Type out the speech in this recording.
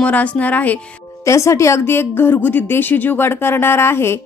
असणार आहे. त्यासाठी अगदी एक घरगुती देशी जुगाड करणार आहे.